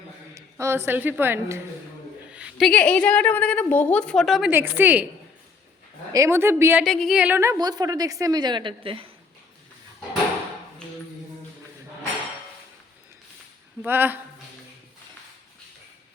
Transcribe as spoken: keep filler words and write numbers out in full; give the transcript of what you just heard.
ও, selfie point. ঠিক এই জায়গাটার মধ্যে কিন্তু বহুত ফটো আমি দেখছি। এর মধ্যে বিয়াটা কি কি এলো না, বহুত ফটো দেখছি আমি এই জায়গাটাতে। বাহ।